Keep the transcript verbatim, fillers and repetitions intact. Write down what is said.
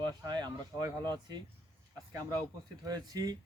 আশায় আমরা সবাই ভালো আছি। আজকে আমরা উপস্থিত হয়েছি।